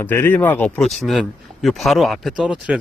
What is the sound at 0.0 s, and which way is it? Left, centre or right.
Speech, left.